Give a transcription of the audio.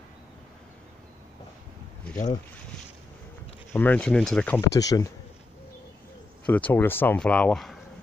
There we go. I'm entering into the competition for the tallest sunflower.